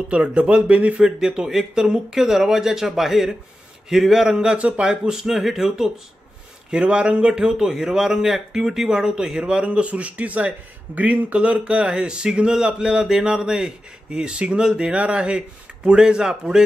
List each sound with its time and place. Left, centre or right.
0.1 s speech: right